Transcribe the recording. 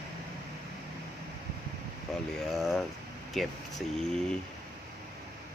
ก็เหลือเก็บสี